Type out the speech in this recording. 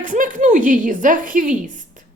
Смикну її за хвіст.